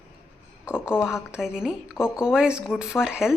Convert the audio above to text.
Cocoa ಹಾಕ್ತಾಯಿದ್ದೀನಿ. Cocoa is good for health.